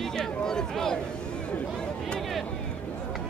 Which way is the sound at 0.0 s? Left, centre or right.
Centre.